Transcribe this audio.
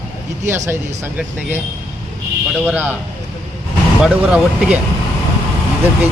ಇತಿಹಾಸ ಇದೆ ಈ ಸಂಘಟನೆಗೆ. ಬಡವರ ಒಟ್ಟಿಗೆ ಇದಕ್ಕೆ.